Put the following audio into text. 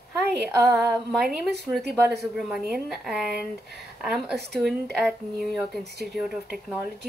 Hi, my name is Smruthi Balasubramanian and I'm a student at New York Institute of Technology.